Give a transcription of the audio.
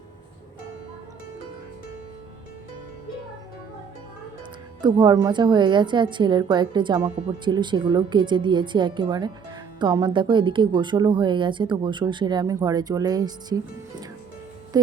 তো ঘর মোছা হয়ে গেছে, আর ছেলের কয়েকটা জামা কাপড় ছিল সেগুলোও কেচে দিয়েছি একেবারে। তো আমার দেখো এদিকে গোসলও হয়ে গেছে, তো গোসল সেরে আমি ঘরে চলে এসেছি। তো।